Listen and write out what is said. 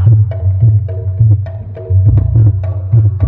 (no speech)